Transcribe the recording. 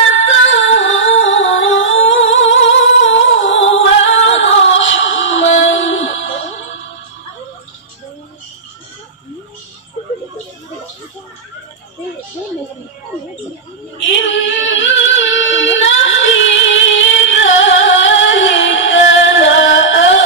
ورحمة. إن في ذلك لآية.